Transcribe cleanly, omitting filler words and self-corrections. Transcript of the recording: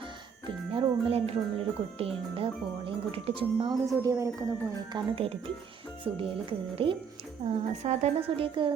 പിന്നെ എന്റെ റൂമിലൊരു കുട്ടിയുണ്ട്. അപ്പോൾ ഓളെയും കൂട്ടിയിട്ട് ചുമ്മാ ഒന്ന് സുഡിയോ വരെയൊക്കെ ഒന്ന് പോയേക്കാമെന്ന് കരുതി സുഡിയോയിൽ കയറി. സാധാരണ സുഡിയോ കയറുന്ന.